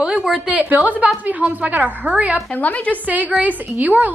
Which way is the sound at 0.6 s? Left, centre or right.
Right.